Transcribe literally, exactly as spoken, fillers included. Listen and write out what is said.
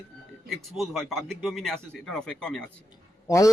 Expose হয়, public ডোমিনে আসে, সেটার অপেক্ষা আমি আছি।